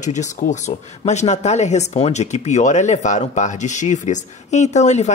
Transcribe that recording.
O discurso, mas Natália responde que pior é levar um par de chifres, então ele vai.